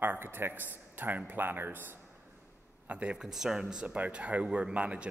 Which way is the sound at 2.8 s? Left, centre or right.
Right.